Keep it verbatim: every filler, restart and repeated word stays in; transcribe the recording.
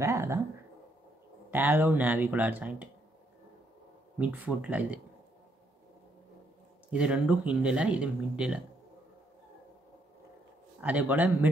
அதான் டேலோ navicular joint mid ஃபுட்டில். இது இது ரெண்டும் ஹிண்டில், இது மிட்டில். அதே போல் மிட்.